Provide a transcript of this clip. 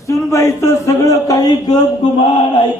सुनबाईचं सगळं काही गप गुमान.